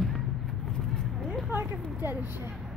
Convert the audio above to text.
Nu ga ik even tennissen.